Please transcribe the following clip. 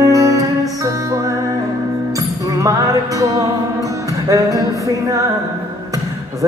Se fue y marcó el final.